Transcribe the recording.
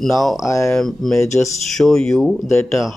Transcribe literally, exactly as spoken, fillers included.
Now I may just show you that uh,